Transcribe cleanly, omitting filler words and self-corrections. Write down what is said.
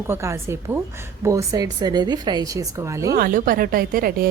ఇంకో కాసేపు both sides అనేది ఫ్రై చేసుకోవాలి. ఆలు పరోటా అయితే రెడీ.